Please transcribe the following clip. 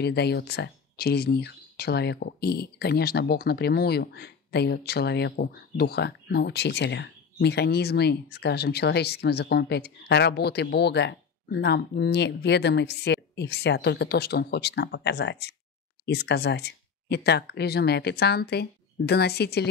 Передается через них человеку. И, конечно, Бог напрямую дает человеку духа научителя. Механизмы, скажем, человеческим языком опять, работы Бога нам неведомы все и вся, только то, что Он хочет нам показать и сказать. Итак, резюме: официанты, доносители.